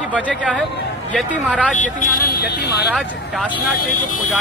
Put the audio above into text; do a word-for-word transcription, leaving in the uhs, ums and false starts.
वजह क्या है? यति महाराज, यति आनंद यति महाराज डासना के जो पुजारी।